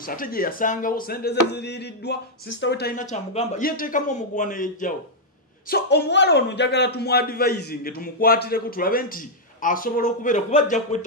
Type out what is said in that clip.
Ate gye yasangawo sente ze ziriiriddwa, sister we talina kyamugamba, yeeteekamu omuguwa neyejjawo. So omuwala ono njagala tumuadvisinge, tumukwatireko, tulabe nti asobola okubeera kuba ajja kwetta.